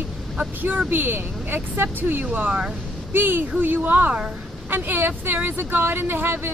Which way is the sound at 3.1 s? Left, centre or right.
Right.